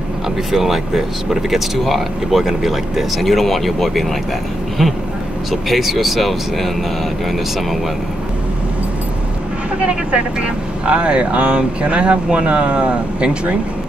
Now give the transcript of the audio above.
I'll be feeling like this. But if it gets too hot, your boy going to be like this. And you don't want your boy being like that. So pace yourselves in during the summer weather. What can I get started for you? Hi, can I have one pink drink?